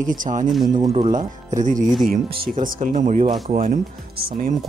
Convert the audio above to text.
ചാഞ്ഞു നിന്നുകൊണ്ടുള്ള രതിരീതിയും ശീഘ്രസ്ഖലനം ഒഴിവാക്കുവാനും സമയം.